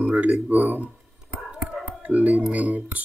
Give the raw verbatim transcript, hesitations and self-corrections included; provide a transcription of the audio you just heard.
আমরা লিখব লিমিট।